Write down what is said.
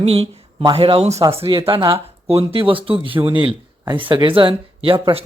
मी माहेराहून सासरी येताना कोणती वस्तू घेऊन येईल? आणि सगळेजण या प्रश्न.